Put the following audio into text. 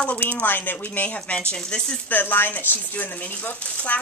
Halloween line that we may have mentioned. This is the line that she's doing the mini book class.